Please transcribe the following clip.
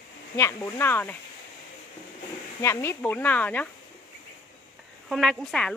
Nhạn 4N này. Nhạn mít 4N nhá. Hôm nay cũng xả.